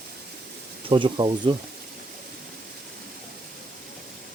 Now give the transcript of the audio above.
Çocuk havuzu.